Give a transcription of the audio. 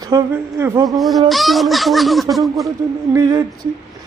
খাবে। এ ভগবান, রাত্রিবেলায় কোল্ড ড্রিঙ্কস হজম করার জন্য নিয়ে যাচ্ছি।